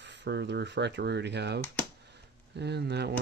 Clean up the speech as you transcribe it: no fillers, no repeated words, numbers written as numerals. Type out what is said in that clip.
For the refractor we already have. And that one.